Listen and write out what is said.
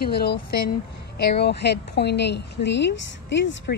Little thin arrowhead pointy leaves. These is pretty.